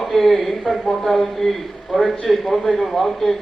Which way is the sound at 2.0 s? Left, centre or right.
Left.